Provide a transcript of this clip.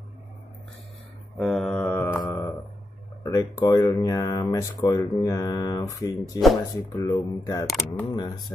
Recoilnya, mesh coilnya Vinci masih belum datang. Nah,